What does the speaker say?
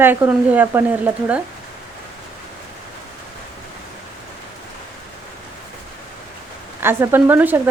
Fry करून घेऊया पनीरला थोडं. असं पण बनवू शकता.